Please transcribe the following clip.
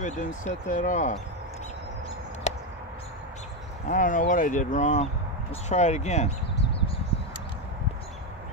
It didn't set that off. I don't know what I did wrong. Let's try it again.